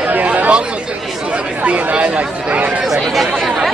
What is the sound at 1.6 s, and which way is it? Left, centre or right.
Chatter, right.